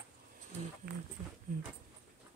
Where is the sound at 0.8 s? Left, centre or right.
Right.